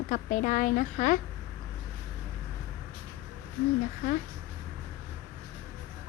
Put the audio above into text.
กลับไปได้นะคะ นี่นะคะ